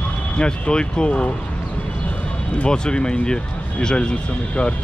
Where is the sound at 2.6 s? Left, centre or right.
Centre.